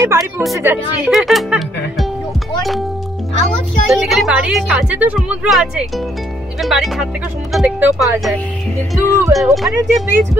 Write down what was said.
বাড়ি পৌঁছে যাচ্ছি। বেসিক্যালি বাড়ির কাছে তো সমুদ্র আছে, ইভেন বাড়ির ছাদ থেকে সমুদ্র দেখতেও পাওয়া যায়, কিন্তু ওখানে যে বিচ।